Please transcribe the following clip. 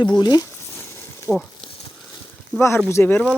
Цибулі. О, два гарбузи вирвала.